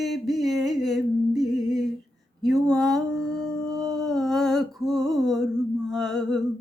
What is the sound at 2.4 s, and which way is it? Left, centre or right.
Mantra, centre.